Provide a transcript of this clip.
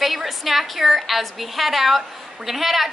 Favorite snack here as we head out. We're gonna head out.